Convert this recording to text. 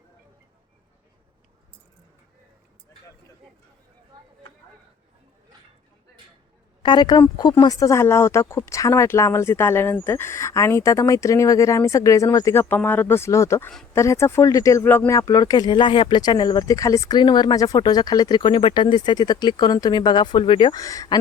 कार्यक्रम खूप मस्त झाला होता, खूप छान वाटलं आम्हाला तिथं आल्यानंतर. आणि इथं आता मैत्रिणी वगैरे आम्ही सगळेजण वरती गप्पा मारत बसलो होतो. तर ह्याचा फुल डिटेल ब्लॉग मी अपलोड केलेला आहे आपल्या चॅनलवरती. खाली स्क्रीनवर माझ्या फोटोच्या खाली त्रिकोणी बटन दिसतंय, तिथं क्लिक करून तुम्ही बघा फुल व्हिडिओ. आणि